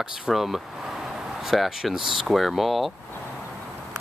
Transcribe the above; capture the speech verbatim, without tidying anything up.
From Fashion Square Mall.